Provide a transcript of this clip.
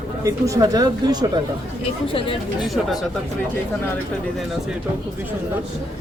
21,200 টাকা। 21,200 টাকা। তারপরে এই যে এখানে আরেকটা ডিজাইন আছে, এটাও খুবই সুন্দর।